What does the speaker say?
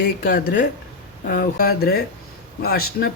ಬೇಕಾದರೆ ಅರ್ಶಿನ.